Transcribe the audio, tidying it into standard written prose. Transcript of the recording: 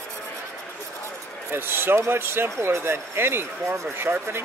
It's so much simpler than any form of sharpening.